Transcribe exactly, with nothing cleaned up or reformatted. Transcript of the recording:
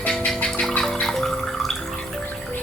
(no speech)